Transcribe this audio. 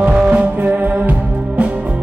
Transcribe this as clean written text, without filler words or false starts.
Again.